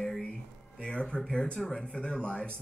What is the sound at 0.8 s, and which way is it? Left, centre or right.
Speech, centre.